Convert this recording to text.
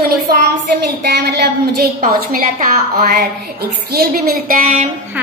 Uniform से मिलता है, मतलब मुझे एक पाउच मिला था और एक स्केल भी मिलता है।